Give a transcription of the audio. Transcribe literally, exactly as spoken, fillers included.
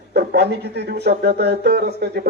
तर पाणी किती दिवसात देता येतं, रस्त्याचे.